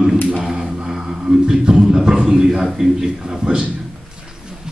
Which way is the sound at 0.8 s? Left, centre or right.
Centre.